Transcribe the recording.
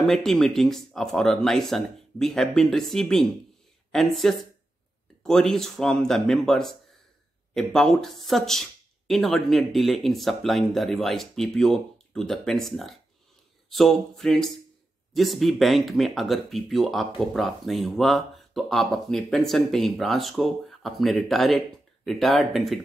Committee meetings of our organization, we have been receiving anxious queries from the members about such inordinate delay in supplying the revised PPO to the pensioner. So friends, जिस भी bank में अगर PPO आपको प्राप्त नहीं हुआ तो आप अपने pension paying branch को, अपने रिटायर्ड बेनिफिट।